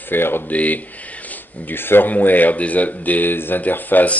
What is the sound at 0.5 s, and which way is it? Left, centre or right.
Speech, left.